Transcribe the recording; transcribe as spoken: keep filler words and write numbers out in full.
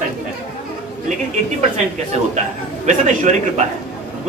है, लेकिन अस्सी परसेंट कैसे होता है? वैसे तो ईश्वरीय कृपा है।